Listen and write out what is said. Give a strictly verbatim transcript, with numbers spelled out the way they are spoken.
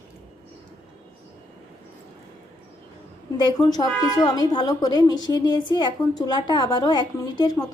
দেখুন, সব কিছু আমি ভালো করে মিশিয়ে নিয়েছি। এখন চুলাটা আবারও এক মিনিটের মতো।